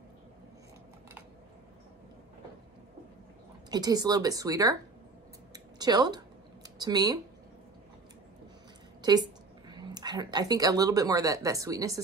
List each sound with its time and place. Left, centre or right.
3.7 s speech: centre
5.5 s a sound: centre
9.0 s speech: centre